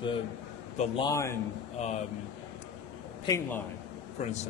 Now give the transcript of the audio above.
The line, paint line, for instance.